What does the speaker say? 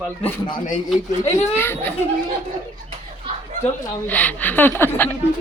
না না, এই এই এই। চল, আমি যাবো।